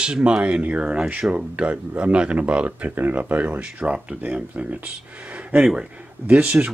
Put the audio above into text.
This is Mayan here, and I showed, I'm not going to bother picking it up. I always drop the damn thing. Anyway, this is